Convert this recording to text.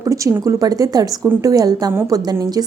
ఇప్పుడు చినుకులు పడితే తడుచుకుంటూ వెళ్తాము. పొద్దున్న నుంచి.